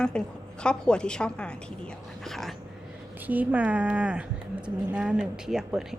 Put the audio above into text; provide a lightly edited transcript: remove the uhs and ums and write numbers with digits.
เป็นครอบครัวที่ชอบอ่านทีเดียวนะคะ ที่มา มันจะมีหน้าหนึ่งที่อยากเปิดให้